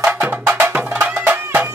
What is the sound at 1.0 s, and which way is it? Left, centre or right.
Music, right.